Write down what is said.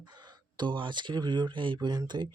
তো আজকের ভিডিওটা এই পর্যন্তই।